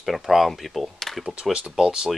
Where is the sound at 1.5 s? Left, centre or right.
Centre.